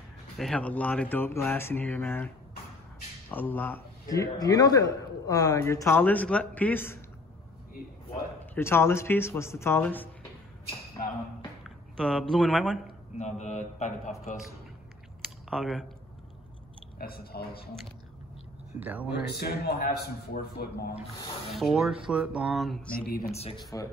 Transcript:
They have a lot of dope glass in here, man. A lot. Do you know the your tallest piece? What? Your tallest piece? What's the tallest? That one. The blue and white one? No, the by the Puffcos. Okay. That's the tallest one. That one right there. Soon we'll have some 4-foot bongs. 4-foot bongs. Maybe even 6 foot.